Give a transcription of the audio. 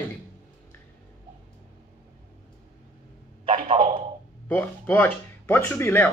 Ele. Tá bom. Pode subir, Léo.